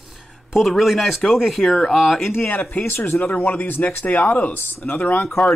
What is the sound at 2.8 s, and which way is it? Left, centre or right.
Speech, left.